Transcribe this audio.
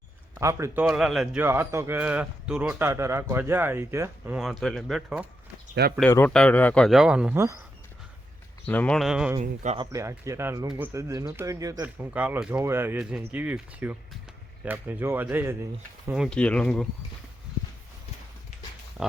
આપણી તોલ હાલે જો. આ તો કે તું રોટાવેટર રાખવા જા, એ કે હું આ તો એટલે બેઠો. એ આપણે રોટાવેટર રાખવા જવાનું. હા, ને મને આપણે આ કેરા લુંગુ તો નહોતો ગયો તો હું કાલો જોવે આવીએ જઈ કેવી થયું તે આપણે જોવા જઈએ જઈએ. હું કીએ લુંગુ.